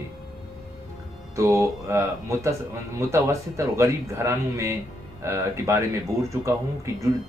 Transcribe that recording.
तो मुतवस्सित और गरीब घरानों में के बारे में बोल चुका हूँ कि जो।